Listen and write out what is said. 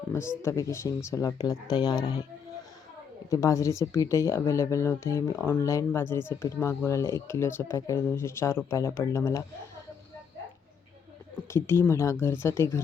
मस्तपैकी शेंगसोला आपला तयार आहे. इथे बाजरीचं पीठही अवेलेबल नव्हतं. हे मी ऑनलाईन बाजरीचं पीठ मागवलेलं. 1 किलोचं पॅकेट 204 रुपयाला पडलं मला. किती म्हणा, घरचं ते घर.